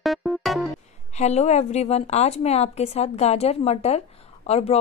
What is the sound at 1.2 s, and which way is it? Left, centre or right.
A woman's voice, left.